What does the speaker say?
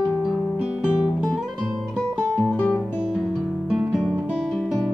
(no speech)